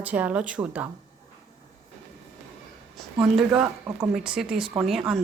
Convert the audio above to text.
చేయాలో చూద్దాం. ముందుగా ఒక మిక్సీ తీసుకొని.